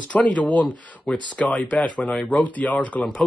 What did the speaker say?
20 to 1 with Sky Bet. When I wrote the article and posted